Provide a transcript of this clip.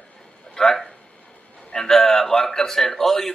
truck, and the worker said, "Oh, you